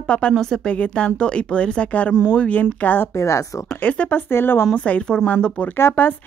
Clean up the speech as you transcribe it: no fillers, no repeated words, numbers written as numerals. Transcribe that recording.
Papa no se pegue tanto y poder sacar muy bien cada pedazo. Este pastel lo vamos a ir formando por capas.